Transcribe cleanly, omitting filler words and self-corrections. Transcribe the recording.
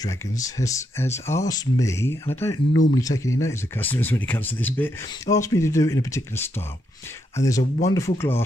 Dragons has asked me, and I don't normally take any notice of customers when it comes to this bit, asked me to do it in a particular style. And there's a wonderful glass.